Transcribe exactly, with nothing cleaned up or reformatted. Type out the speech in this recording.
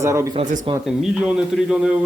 Zarobi Francisco na tym miliony, tryliony euro.